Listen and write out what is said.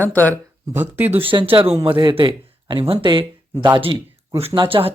नंतर भक्ती दुष्यंतच्या रूममध्ये येते आणि म्हणते, दाजी, कृष्णाच्या.